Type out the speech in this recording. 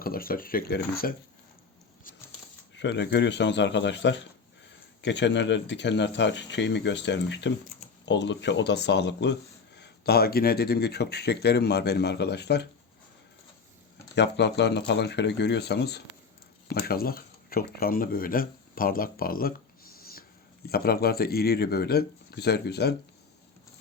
Arkadaşlar çiçeklerimize. Şöyle görüyorsanız arkadaşlar, geçenlerde dikenler taç çiçeğimi göstermiştim. Oldukça o da sağlıklı. Daha yine dediğim gibi çok çiçeklerim var benim arkadaşlar. Yapraklarını falan şöyle görüyorsanız maşallah çok canlı böyle, parlak parlak. Yapraklar da iri iri böyle güzel güzel.